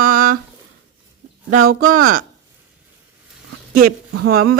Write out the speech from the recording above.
เราก็ เก็บหอม